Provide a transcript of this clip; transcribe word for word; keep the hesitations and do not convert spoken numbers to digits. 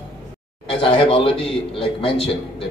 As I have already like mentioned that.